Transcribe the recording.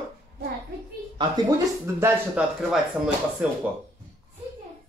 Да, А ты будешь дальше-то открывать со мной посылку? Сейчас.